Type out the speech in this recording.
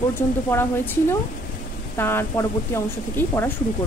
পর্যন্ত পড়া হয়েছিল, তার পরবর্তী অংশ থেকেই পড়া শুরু করব।